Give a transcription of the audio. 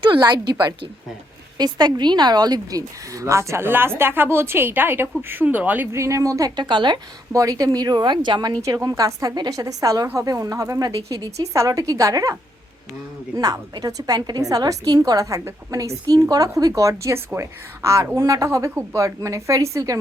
একটু light deep আর কি। হ্যাঁ। পেস্তা গ্রিন আর অলিভ গ্রিন। আচ্ছা, লাস্ট দেখাবো হচ্ছে এইটা। এটা খুব সুন্দর অলিভ গ্রিনের মধ্যে একটা কালার, বডিতে মিরর ওয়ার্ক, জামা নিচে এরকম কাজ থাকবে। এটার সাথে সালোয়ার হবে, ওড়না হবে, আমরা দেখিয়ে দিচ্ছি। সালোয়ারটা কি গারারা? না, এটা হচ্ছে pant cutting salwar, skin করা থাকবে, মানে স্কিন করা খুবই গর্জিয়াস করে। আর ওড়নাটা হবে খুব মানে ফেরি সিল্কের।